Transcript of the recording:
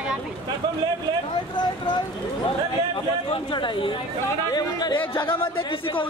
Left left. कौन चढ़ा ये? ये जगह मत दे किसी को।